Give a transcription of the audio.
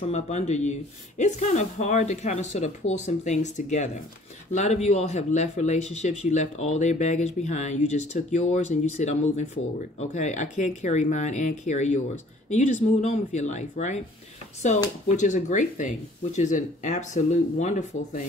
From up under you, it's kind of hard to kind of sort of pull some things together. A lot of you all have left relationships. You left all their baggage behind. You just took yours and you said, I'm moving forward. Okay, I can't carry mine and carry yours. And you just moved on with your life, right? So, which is a great thing, which is an absolute wonderful thing.